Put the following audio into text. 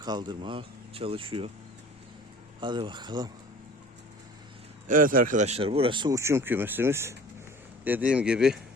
Kaldırma çalışıyor. Hadi bakalım. Evet arkadaşlar, burası uçum kümesimiz. Dediğim gibi.